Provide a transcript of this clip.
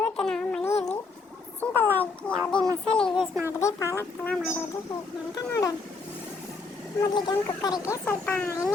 ಇವತ್ತು ನಾವು ಮನೆಯಲ್ಲಿ ಸಿಂಪಲ್ ಆಗಿ ಯಾವುದೇ ಮಸಾಲೆ ಯೂಸ್ ಮಾಡದೆ ಪಾಲಕ್ ಪಲಾವ್ ಮಾಡೋದು ಹೇಗೆ ಅಂತ ನೋಡೋಣ. ಮೊದಲಿಗೆ ಒಂದು ಕುಕ್ಕರಿಗೆ ಸ್ವಲ್ಪ ಎಣ್ಣೆ.